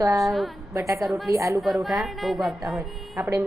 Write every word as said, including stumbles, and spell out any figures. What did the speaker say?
તો આ બટાકા રોટલી, આલુ પરોઠા બહુ ભાવતા હોય. આપણે.